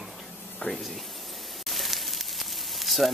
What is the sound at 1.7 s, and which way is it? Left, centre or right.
Sizzle, centre.